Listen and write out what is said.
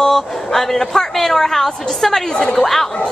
In an apartment or a house, but just somebody who's going to go out and